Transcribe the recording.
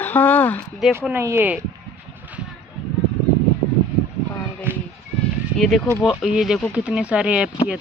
हाँ। देखो ना ये कहाँ गई, ये देखो, वो ये देखो कितने सारे ऐप किया।